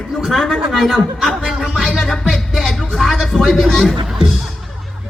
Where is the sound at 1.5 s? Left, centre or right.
Centre.